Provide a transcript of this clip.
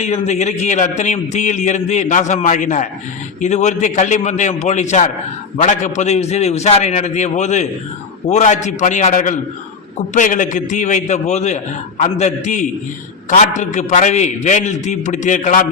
இருந்த இருக்கைகள் அத்தனையும் தீயில் இருந்து நாசமாகின. இது குறித்து கள்ளிமந்தயம் போலீசார் வழக்கு பதிவு செய்து விசாரணை நடத்திய போது ஊராட்சி பணியாளர்கள் குப்பைகளுக்கு தீ வைத்த போது அந்த தீ காற்றுக்கு பரவி வேனில் தீ பிடித்திருக்கலாம்.